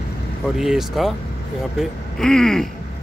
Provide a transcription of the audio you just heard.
और ये इसका यहाँ पे।